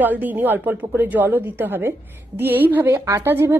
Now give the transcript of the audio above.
জল দিইনি, অল্প অল্প করে জলও দিতে হবে। দিয়ে এইভাবে আটা যেভাবে